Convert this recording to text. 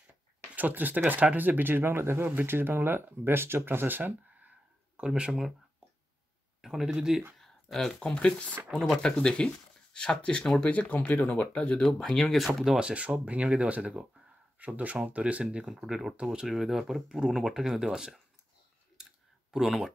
36 থেকে স্টার্ট হয়েছে ব্রিটিশ বাংলা। দেখো, British Bangla best job translation কর্মী সংগ্রহ। এখন এটা যদি কমপ্লিট অনুবাদটা একটু দেখি, 37 নম্বর পেজে কমপ্লিট অনুবাদটা, যদিও ভেঙে ভেঙে সব দেওয়া আছে, সব ভেঙে ভেঙে দেওয়া আছে। দেখো, সদ্য সমাপ্ত, রিসেন্টলি কনক্লুডেড, অর্থ বছর এভাবে দেওয়ার পরে পুরো অনুবাদটা কিন্তু দেওয়া আছে, পুরো অনুবাদ।